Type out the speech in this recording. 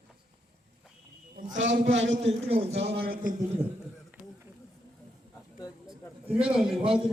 1,000 ರೂಪಾಯಿ ಆಗತ್ತೆ ಇಟ್ಕೊ, 1,000 ಆಗತ್ತೆ ಅಂತ ಇಟ್ಕೊ. ತಿರ್ಗಾಡಲ್ಲಿ.